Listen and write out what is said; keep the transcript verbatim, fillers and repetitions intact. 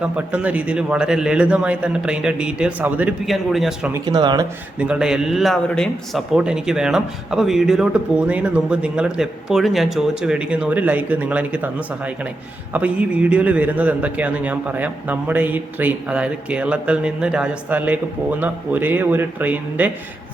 പറ്റുന്ന രീതിയിൽ വളരെ ലളിതമായി തന്നെ ട്രെയിനിന്റെ ഡീറ്റെയിൽസ് അവതരിപ്പിക്കാൻ കൂടി ഞാൻ ശ്രമിക്കുന്നതാണ്. നിങ്ങളുടെ എല്ലാവരുടെയും സപ്പോർട്ട് എനിക്ക് വേണം. അപ്പോൾ വീഡിയോയിലോട്ട് പോകുന്നതിന് മുമ്പ് നിങ്ങളുടെ അടുത്ത് എപ്പോഴും ഞാൻ ചോദിച്ച് മേടിക്കുന്ന ഒരു ലൈക്ക് നിങ്ങളെനിക്ക് തന്ന് സഹായിക്കണേ. അപ്പോൾ ഈ വീഡിയോയിൽ വരുന്നത് എന്തൊക്കെയാണെന്ന് ഞാൻ പറയാം. നമ്മുടെ ഈ ട്രെയിൻ, അതായത് കേരളത്തിൽ നിന്ന് രാജസ്ഥാനിലേക്ക് പോകുന്ന ഒരേ ഒരു ട്രെയിനിന്റെ